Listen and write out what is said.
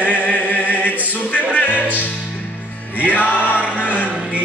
Suntem reci, iarnă.